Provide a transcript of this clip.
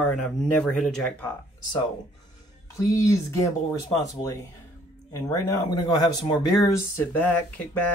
And I've never hit a jackpot. So please gamble responsibly. And right now I'm going to go have some more beers, sit back, kick back.